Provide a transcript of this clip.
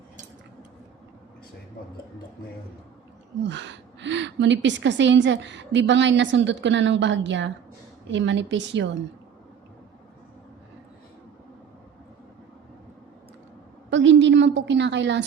Sa iba, dukdok na yun. Oh, manipis kasi yun, sir. Di ba nga nasundot ko na ng bahagya? Eh, manipis yun. Pag hindi naman po kinakailangan.